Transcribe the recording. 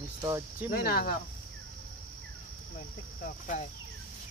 សជីម នេះណាសមែនទេសខ្សែ។